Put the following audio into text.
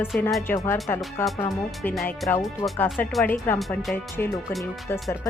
शिवसेना जव्हार तालुका प्रमुख विनायक राऊत व कासटवाडी ग्रामपंचायतचे लोकनियुक्त सरपंच.